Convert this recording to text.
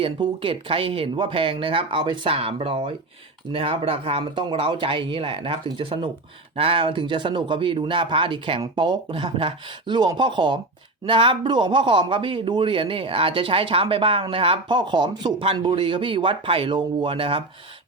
ยญภูเก็ตใครเห็นว่าแพงนะครับ เอาไป300นะครับ ราคามันต้องเร้าใจอย่างนี้แหละนะครับ ถึงจะสนุกนะมันถึงจะสนุกครับพี่ดูหน้าพระดิแข็งโป๊กนะครับนะหลวงพ่อขอมนะครับหลวงพ่อขอมครับพี่ดูเหรียญนี่อาจจะใช้ช้ำไปบ้างนะครับ พ่อขอมสุพรรณบุรีครับพี่วัดไผ่โรงวัวนะครับ